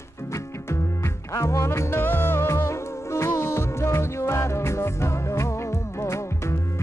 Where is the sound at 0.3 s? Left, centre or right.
Left.